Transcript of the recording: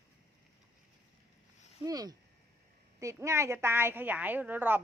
นี่ ติดง่ายจะตายขยายรอบ